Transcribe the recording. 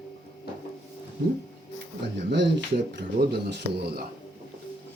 Ну, а для мене це природа насолода.